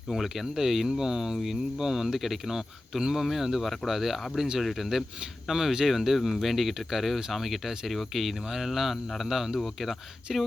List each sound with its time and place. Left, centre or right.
0.1 s speech: centre